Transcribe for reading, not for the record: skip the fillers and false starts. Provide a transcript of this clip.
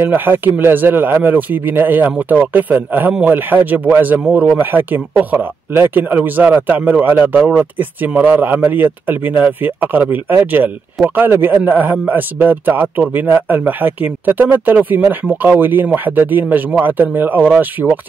المحاكم لا زال العمل في بنائها متوقفا، أهمها الحاجب وأزمور ومحاكم أخرى، لكن الوزارة تعمل على ضرورة استمرار عملية البناء في أقرب الآجال. وقال بأن أهم أسباب تعثر بناء المحاكم تتمثل في منح مقاولين محددين مجموعة من الأوراش في وقت.